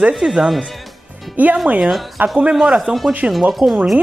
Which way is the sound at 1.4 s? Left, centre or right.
Right.